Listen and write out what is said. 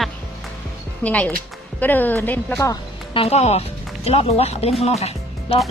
ยังไงเอ่ยก็เดินเล่นแล้วก็นางก็จะรอบรั้วเอาไปเล่นข้างนอกค่ะ